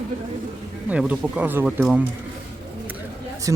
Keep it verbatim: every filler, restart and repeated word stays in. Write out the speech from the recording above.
Ну, я буду показувати вам.